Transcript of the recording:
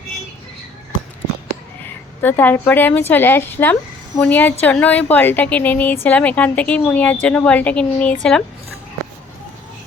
তো তারপরে আমি চলে আসলাম মুনিয়ার জন্য ওই বলটা কিনে নিয়েছিলাম, এখান থেকেই মুনিয়ার জন্য বলটা কিনে নিয়েছিলাম।